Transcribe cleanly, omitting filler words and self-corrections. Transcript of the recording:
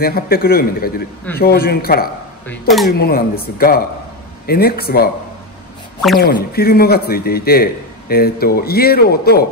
2800ルーメンって書いてる標準カラーというものなんですが、NX はこのようにフィルムがついていて、イエローと